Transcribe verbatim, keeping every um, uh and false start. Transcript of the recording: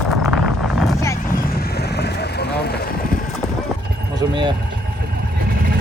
Dobra. Możemy jechać.